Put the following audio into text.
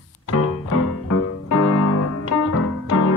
(no speech)